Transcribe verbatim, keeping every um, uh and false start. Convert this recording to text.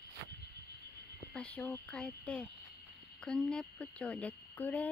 場所を変えて、訓子府町レックレ。